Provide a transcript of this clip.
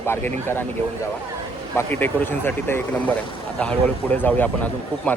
Bargaining करा आणि घेऊन जावा. बाकी डेकोरेशनसाठी तर एक नंबर आहे. आता हळूहळू पुढे जाऊया आपण, अजून खूप.